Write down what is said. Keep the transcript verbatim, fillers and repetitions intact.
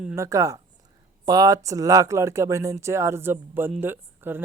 नका. पाच लाख लाडक्या बहिणींचे अर्ज बंद करण्यात.